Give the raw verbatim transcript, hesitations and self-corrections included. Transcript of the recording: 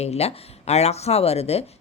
இல்லை, அழகாக வருது.